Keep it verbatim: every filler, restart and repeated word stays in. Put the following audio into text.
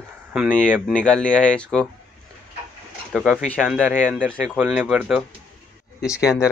हमने ये अब निकाल लिया है इसको। तो काफ़ी शानदार है अंदर से खोलने पर। तो इसके अंदर।